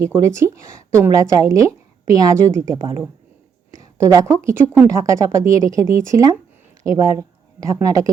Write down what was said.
করেছি, তোমরা চাইলে পেঁয়াজও দিতে পারো। তো দেখো কিছুক্ষণ ঢাকা চাপা দিয়ে রেখে দিয়েছিলাম। এবার ঢাকনাটাকে